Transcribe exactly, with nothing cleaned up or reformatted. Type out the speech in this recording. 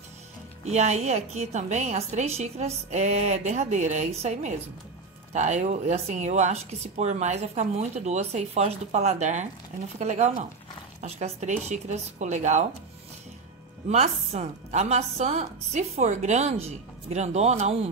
E aí, aqui também, as três xícaras é derradeira, é isso aí mesmo. Tá? Eu, assim, eu acho que se pôr mais vai ficar muito doce e foge do paladar, aí não fica legal não. Acho que as três xícaras ficou legal. Maçã. A maçã, se for grande, grandona, uma.